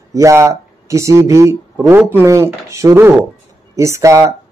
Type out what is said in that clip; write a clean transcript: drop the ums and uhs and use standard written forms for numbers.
या किसी भी रूप में शुरू हो, इसका।